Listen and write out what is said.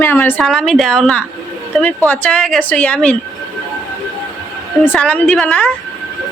আমার সালামি দাও না, তুমি পচায় গেছো ইয়ামিন, তুমি সালামি দিবা না?